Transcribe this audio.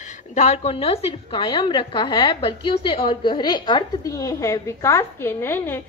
धार को न सिर्फ कायम रखा है, बल्कि उसे और गहरे अर्थ दिए हैं। विकास के नए नए।